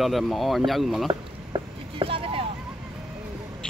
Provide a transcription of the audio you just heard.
ဒီးမၤအီၣ်ညၣ်အုၣ်မးနီၤ.